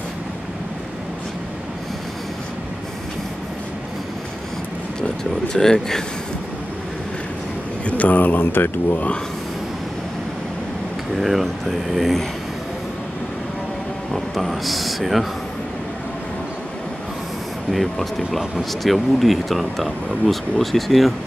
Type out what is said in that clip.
Kita coba cek. Kita lantai 2. Oke, lantai atas ya. Ini pasti belakang Setiabudi, ternyata bagus posisinya.